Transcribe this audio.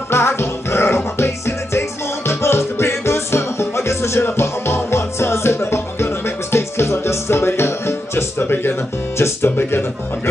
Flag, dirt on my face, and it takes more than buzz to be a good swimmer. I guess I should have put them on once I was in there, but I'm gonna make mistakes 'cause I'm just a beginner, just a beginner, just a beginner. I'm gonna